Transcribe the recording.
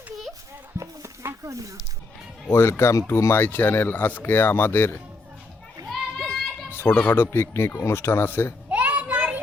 Welcome to my channel. আজকে আমাদের ছোটোখাটো পিকনিক অনুষ্ঠান আছে।